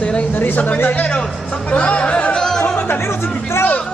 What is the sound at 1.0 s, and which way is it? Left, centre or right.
A man's voice, left.